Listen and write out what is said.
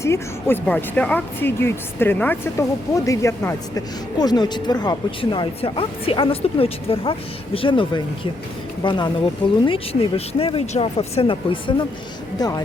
Ось бачите, акції діють з 13 по 19. Кожного четверга починаються акції, а наступного четверга вже новенькі. Бананово-полуничний, вишневий джафа, все написано. Далі.